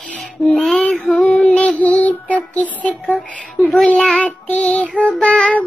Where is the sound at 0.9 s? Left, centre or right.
Centre.